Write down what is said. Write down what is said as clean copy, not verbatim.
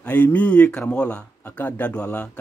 A ye min ye karamɔgɔ la, a k'a da don a la.